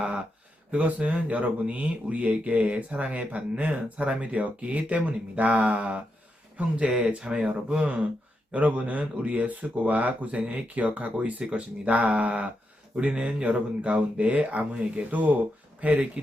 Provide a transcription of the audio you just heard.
그것은 여러분이 우리에게 사랑을 받는 사람이 되었기 때문입니다. 형제, 자매 여러분, 여러분은 우리의 수고와 고생을 기억하고 있을 것입니다. 우리는 여러분 가운데 아무에게도 폐를